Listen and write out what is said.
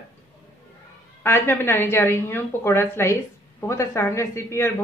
आज मैं बनाने जा रही हूँ पकौड़ा स्लाइस। बहुत आसान रेसिपी और।